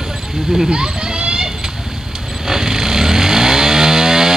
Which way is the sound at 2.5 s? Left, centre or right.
Centre.